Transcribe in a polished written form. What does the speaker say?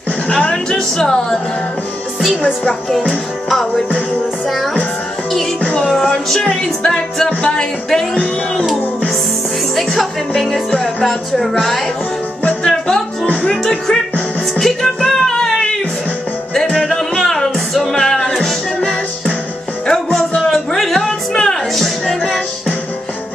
Anderson. The scene was rocking, all were digging the sounds. Equal on chains backed up by bang moves. The Coffin Bangers were about to arrive. With their vocal group, the Crypt Kicker 5. They did a monster mash. It was a graveyard smash.